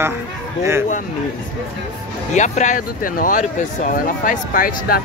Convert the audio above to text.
Boa mesmo. E a Praia do Tenório, pessoal, ela faz parte da